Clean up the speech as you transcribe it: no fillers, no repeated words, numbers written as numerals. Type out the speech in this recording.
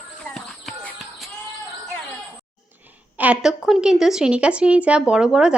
এতক্ষণ কিন্তু শ্রীনিকা শ্রীনিজা বড় বড়।